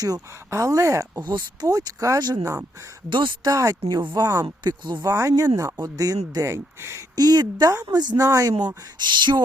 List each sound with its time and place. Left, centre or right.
0.5 s speech: right
1.2 s speech: right
3.1 s speech: right
3.5 s speech: right
4.4 s speech: right
5.1 s speech: right
7.2 s speech: right
7.9 s speech: right
8.5 s speech: right